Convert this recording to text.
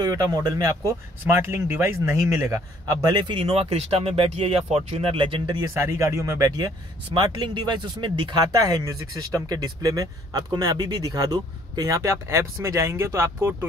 Toyota model में आपको smart link device नहीं मिलेगा। आप भले फिर इनोवा क्रिस्टा में बैठिए या फॉर्च्यूनर, लेजेंडर, ये सारी गाड़ियों में बैठिए, smart link device उसमें दिखाता है म्यूजिक सिस्टम के डिस्प्ले में। आपको मैं अभी भी दिखा दूं कि यहाँ पे आप ऐप्स में जाएंगे तो आपको।